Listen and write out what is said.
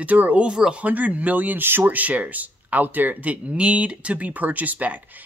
That there are over 100 million short shares out there that need to be purchased back.